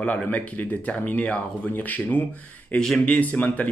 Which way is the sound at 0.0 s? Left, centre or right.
Left.